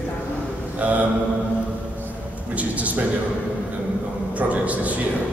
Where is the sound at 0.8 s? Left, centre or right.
Right.